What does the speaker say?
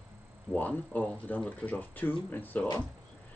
1, or the downward closure of 2, and so on.